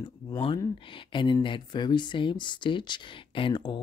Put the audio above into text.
1, and in that very same stitch and all.